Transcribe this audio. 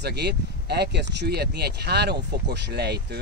A gép elkezd süllyedni egy 3 fokos lejtőn.